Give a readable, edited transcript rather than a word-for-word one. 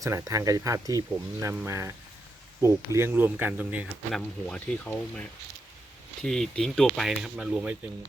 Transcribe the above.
ษณะทางกายภาพที่ผมนำมา ปลูกเลี้ยงรวมกันตรงนี้ครับนำหัวที่เขามา ที่ทิ้งตัวไปนะครับ มารวมไว้ตรง